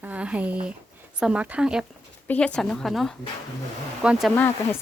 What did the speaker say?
ให้สมัครทางแอปพลิเคชันเนาะค่ะเนาะ ก่อนจะมาก็ให้